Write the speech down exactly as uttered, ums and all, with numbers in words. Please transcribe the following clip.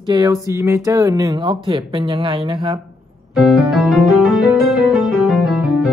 เกล C major หนึ่ง octave เป็นยังไงนะครับ